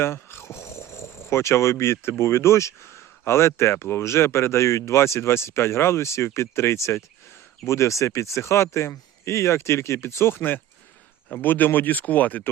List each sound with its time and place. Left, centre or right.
0.0 s speech: left